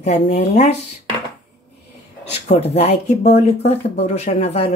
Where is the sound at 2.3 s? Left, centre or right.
Left.